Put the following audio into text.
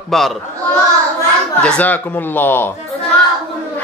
আকবার। জাযাকুমুল্লাহ।